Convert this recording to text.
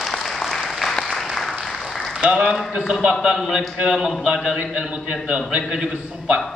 Dalam kesempatan mereka mempelajari ilmu teater, mereka juga sempat.